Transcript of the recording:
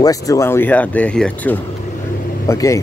What's the one we have there here too? Okay.